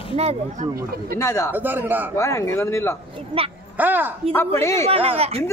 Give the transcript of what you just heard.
என்னதா? வாங்க, இங்க வந்து நில்லாம். அப்படி.